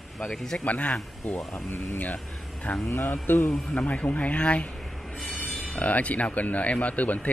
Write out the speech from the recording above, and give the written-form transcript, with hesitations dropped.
Và cái chính sách bán hàng của tháng 4 năm 2022. Anh chị nào cần em tư vấn thêm.